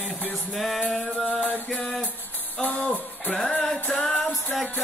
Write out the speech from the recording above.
Please never again. Oh, black top, stacked.